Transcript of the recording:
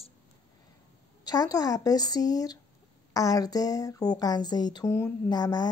چند تا حبه سیر، ارده، روغن زیتون، نمک.